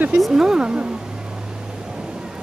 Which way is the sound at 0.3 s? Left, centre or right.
Centre.